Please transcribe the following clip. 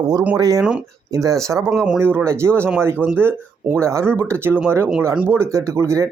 ஒரு முறையேனும் இந்த சரபங்க முனிவரோட ஜீவசமாதிக்கு வந்து உங்களை அருள் பெற்று செல்லுமாறு உங்களை அன்போடு கேட்டுக்கொள்கிறேன்.